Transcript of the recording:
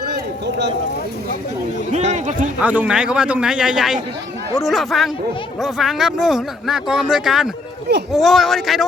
เอาตรงไหนเขาว่าตรงไหนใหญ่ๆโอ้ดูรอฟังรอฟังครับนู่นหน้ากองอำนวยการโอ้ยโอ้ยใครโดน